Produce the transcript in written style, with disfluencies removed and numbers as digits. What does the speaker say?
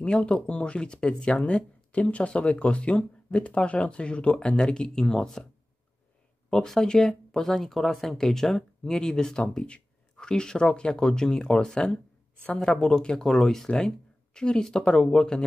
I miał to umożliwić specjalny, tymczasowy kostium wytwarzający źródło energii i mocy. W obsadzie poza Nicolasem Cage'em mieli wystąpić Chris Rock jako Jimmy Olsen, Sandra Bullock jako Lois Lane czy Christopher Walken.